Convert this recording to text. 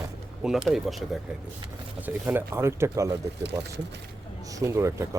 ওড়নাটা এই পাশে দেখাই দিই। আচ্ছা, এখানে আরও একটা কালার দেখতে পাচ্ছেন, সুন্দর একটা।